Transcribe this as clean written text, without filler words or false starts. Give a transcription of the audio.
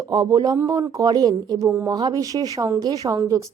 অবলম্বন করেন এবং মহাবিশ্বের সঙ্গে সংযোগ।